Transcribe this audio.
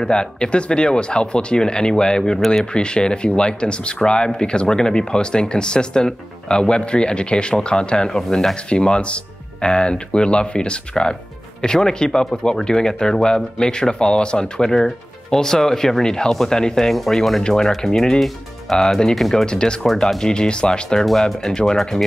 That if this video was helpful to you in any way, we would really appreciate if you liked and subscribed, because we're going to be posting consistent Web3 educational content over the next few months, and we would love for you to subscribe. If you want to keep up with what we're doing at thirdweb, make sure to follow us on Twitter. Also, if you ever need help with anything or you want to join our community, then you can go to discord.gg/thirdweb and join our community.